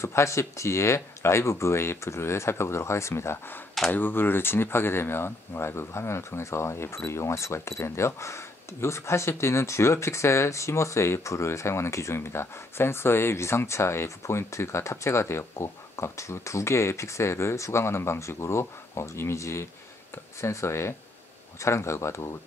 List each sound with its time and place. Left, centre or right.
0.0 s speech: left